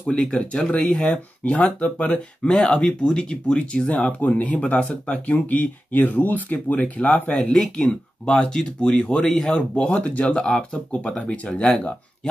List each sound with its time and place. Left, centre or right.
0.4 s speech: left